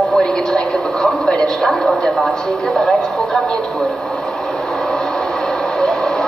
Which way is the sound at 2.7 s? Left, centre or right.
Centre.